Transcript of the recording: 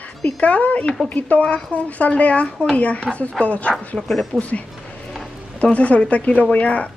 picada y poquito ajo, sal de ajo y ya, eso es todo, chicos, lo que le puse. Entonces ahorita aquí lo voy a